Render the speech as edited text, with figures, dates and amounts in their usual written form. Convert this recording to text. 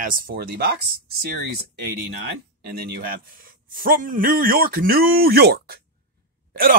As for the box, Series 89, and then you have from New York, New York, at